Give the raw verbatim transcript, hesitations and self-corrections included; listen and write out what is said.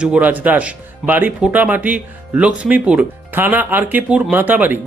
যুবরাজ দাস, বাড়ি ফোটামাটি, লক্ষ্মীপুর, থানা আরকেপুর, মাতাবাড়ি।